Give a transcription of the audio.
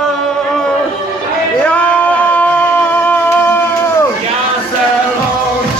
Jo! Já se.